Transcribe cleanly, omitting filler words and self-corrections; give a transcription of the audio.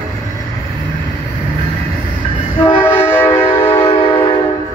(no speech)